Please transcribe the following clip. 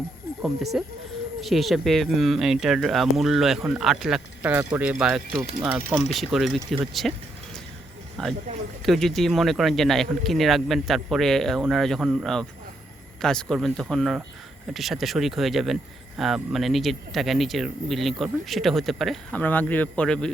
কমতেছে। সেই হিসাবে এটার মূল্য এখন 8 লাখ টাকা করে বা একটু কম বেশি করে বিক্রি হচ্ছে। আর কেউ যদি মনে করেন যে না, এখন কিনে রাখবেন, তারপরে ওনারা যখন কাজ করবেন তখন এটার সাথে শরিক হয়ে যাবেন, মানে নিজের টাকা নিজের বিল্ডিং করবেন, সেটা হতে পারে। আমরা মাগরিবের পরে।